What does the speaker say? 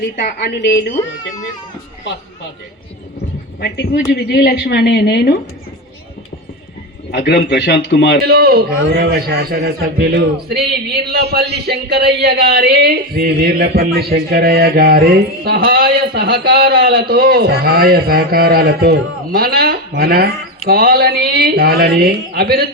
లలిత అను నేను. వట్టికూజు విజయలక్ష్మి అనే నేను. అగ్రం ప్రశాంత్ కుమార్. గౌరవ శాసనసభ్యులు శ్రీ వీర్లపల్లి శంకరయ్య గారి శ్రీ వీర్లపల్లి శంకరయ్య గారి సహాయ సహకారాలతో సహాయ సహకారాలతో మన మన కాలనీ కాలనీ అభివృద్ధి.